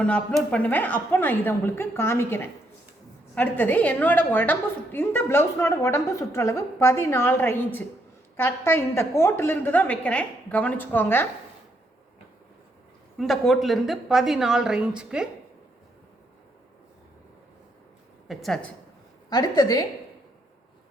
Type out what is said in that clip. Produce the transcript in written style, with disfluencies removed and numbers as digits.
Upload பண்ணுவேன். அப்போ நான் இதை உங்களுக்கு காமிக்கிறேன். அடுத்தது என்னோட உடம்பு இந்த ப்ளவுஸ்னோட உடம்பு சுற்றளவு 14.5 இன்ச்சு. கரெக்டாக இந்த கோட்டிலிருந்து தான் வைக்கிறேன், கவனிச்சுக்கோங்க. இந்த கோட்டிலிருந்து 14.5 இன்ச்சுக்கு வச்சாச்சு. அடுத்தது.